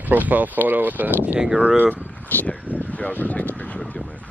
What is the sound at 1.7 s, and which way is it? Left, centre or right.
Speech, right.